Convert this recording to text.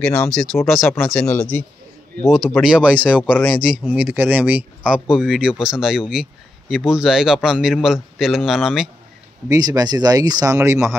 के नाम से छोटा सा अपना चैनल है जी। बहुत बढ़िया भाई सहयोग कर रहे हैं जी। उम्मीद कर रहे हैं भाई आपको भी वीडियो पसंद आई होगी। ये बुल जाएगा अपना निर्मल तेलंगाना में, 20 भैंसे जाएगी सांगली।